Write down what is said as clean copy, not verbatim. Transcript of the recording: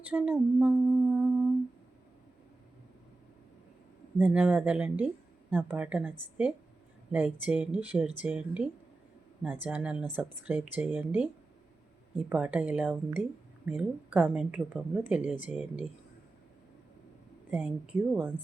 చునమ్మా. ధన్యవాదాలండి. నా పాట నచ్చితే లైక్ చేయండి, షేర్ చేయండి, నా ఛానల్ను సబ్స్క్రైబ్ చేయండి. ఈ పాట ఎలా ఉంది మీరు కామెంట్ రూపంలో తెలియజేయండి. Thank you once.